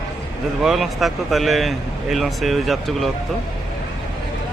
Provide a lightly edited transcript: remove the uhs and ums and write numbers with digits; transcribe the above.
যদি বড় লঞ্চ থাকতো তাহলে এই লঞ্চে ওই যাত্রীগুলো হতো।